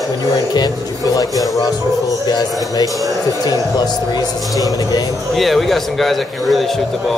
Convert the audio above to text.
When you were in camp, did you feel like you had a roster full of guys that could make 15 plus threes as a team in a game? Yeah, we got some guys that can really shoot the ball.